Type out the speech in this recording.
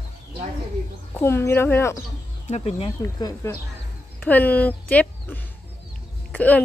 ຄຸມຢູ່ເນາະພີ່ນ້ອງ. ແລ້ວເປັນຫຍັງຄືເກີ ເພິ່ນເຈັບ ຄືເອີ້ນ